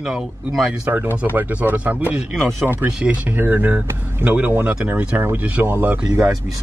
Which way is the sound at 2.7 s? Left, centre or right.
Centre.